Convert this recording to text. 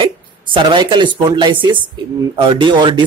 Cervical spondylosis और।